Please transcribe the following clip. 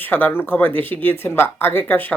সাধারণ ক্ষমায় দেশে গিয়েছেন বা আগেকার।